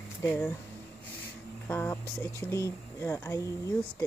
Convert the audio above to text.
The cups, actually I used